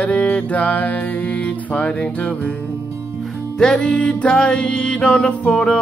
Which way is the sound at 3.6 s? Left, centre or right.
Centre.